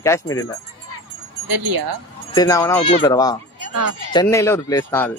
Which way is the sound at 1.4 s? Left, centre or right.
Right.